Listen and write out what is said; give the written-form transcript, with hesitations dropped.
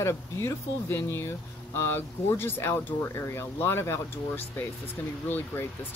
Got a beautiful venue, gorgeous outdoor area, a lot of outdoor space. It's going to be really great this